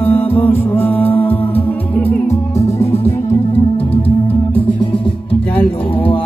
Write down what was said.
Bonjour.